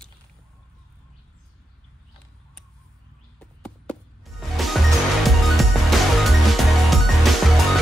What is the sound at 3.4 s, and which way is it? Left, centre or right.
Music, centre.